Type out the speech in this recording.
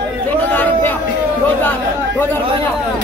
3000 रुपया, 2000, 2000 रुपया।